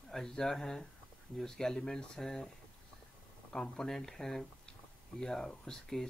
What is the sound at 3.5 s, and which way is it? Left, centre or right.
Speech, centre.